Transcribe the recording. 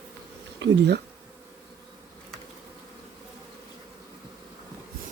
Good, yeah.